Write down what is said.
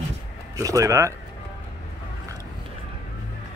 Just like that.